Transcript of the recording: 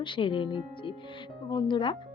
সেরে নিচ্ছি। তো বন্ধুরা।